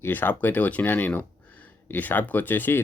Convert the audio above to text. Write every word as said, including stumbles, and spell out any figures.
ఈ షాప్కి అయితే వచ్చినా నేను. ఈ షాప్కి వచ్చేసి.